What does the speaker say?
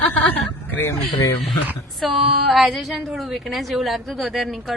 Cream cream. સો આજે છે ને થોડું વીકનેસ જેવું લાગતું હતું, અત્યારે નીકળ.